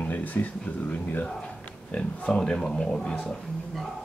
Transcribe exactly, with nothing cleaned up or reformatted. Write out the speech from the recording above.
You see, there's a ring here, and some of them are more obvious. Uh.